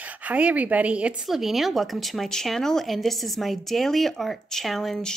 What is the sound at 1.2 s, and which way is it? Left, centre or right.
Speech, centre.